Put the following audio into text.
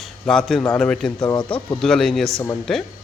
రాత్రి నానబెట్టిన తర్వాత పొద్దుగాల ఏం చేస్తామంటే.